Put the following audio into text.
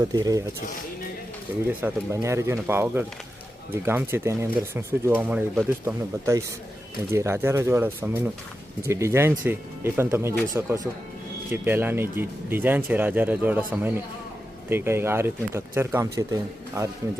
વધી રહ્યા છે. તો વિડીયો સાથે બન્યા રહેજો અને પાવાગઢ જે ગામ છે તેની અંદર શું શું જોવા મળે એ બધું જ તમને બતાવીશ. અને જે રાજા રજવાડા સમયનું જે ડિઝાઇન છે એ પણ તમે જોઈ શકો છો. જે પહેલાંની જે ડિઝાઇન છે રાજા રજવાડા સમયની, તે કંઈક આ રીતની સ્ટ્રક્ચર કામ છે, તે આ રીતનું.